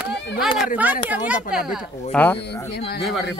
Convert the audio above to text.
No iba a rifar esta onda para la bicha. Ah. No iba a rifar.